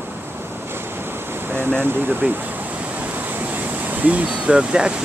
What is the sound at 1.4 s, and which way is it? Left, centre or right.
Speech, right.